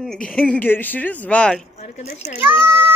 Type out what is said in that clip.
Görüşürüz var. Arkadaşlar.